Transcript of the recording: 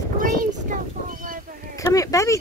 Green stuff all over her. Come here, baby.